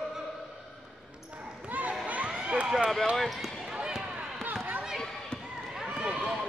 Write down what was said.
Good job, Ellie.